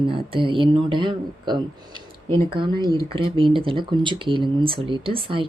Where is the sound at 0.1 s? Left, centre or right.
Right.